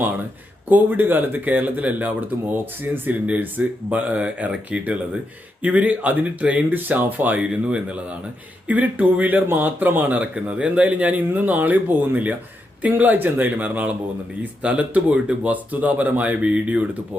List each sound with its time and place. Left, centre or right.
0.7 s speech: right
7.5 s speech: centre